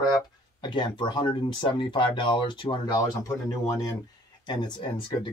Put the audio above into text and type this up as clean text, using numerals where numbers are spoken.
Again, for $175, $200, I'm putting a new one in, and it's good to